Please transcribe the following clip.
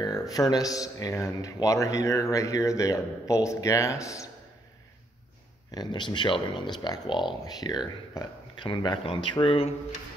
Furnace and water heater right here. They are both gas. And there's some shelving on this back wall here, but coming back on through.